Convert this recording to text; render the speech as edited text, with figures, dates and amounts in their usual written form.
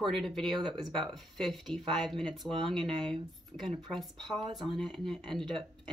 Recorded a video that was about 55 minutes long, and I was gonna press pause on it, and it ended up